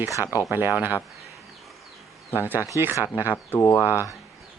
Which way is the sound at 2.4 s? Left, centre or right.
Right.